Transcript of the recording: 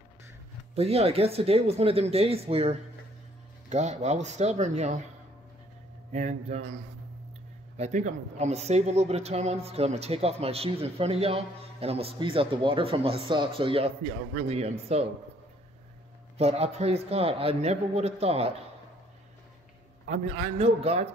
But yeah, I guess today was one of them days where God, well, I was stubborn, y'all. And I think I'm gonna save a little bit of time on this because I'm gonna take off my shoes in front of y'all and I'm gonna squeeze out the water from my socks so y'all see I really am soaked. But I praise God. I never would have thought. I mean, I know God's